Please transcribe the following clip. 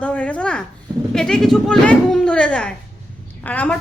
হয়ে গেছে না, পেটে কিছু পড়লে ঘুম ধরে যায়। আর আমার।